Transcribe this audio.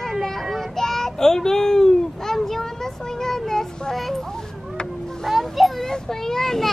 On that one, Dad. Oh no! Mom, do you want to swing on this one? Mom, do you want to swing on that?